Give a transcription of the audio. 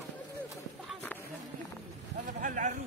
هذا بحل.